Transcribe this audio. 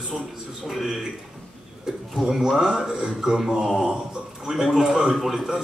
Ce sont des... Pour moi, comment... Oui, mais pour toi, oui, pour l'État.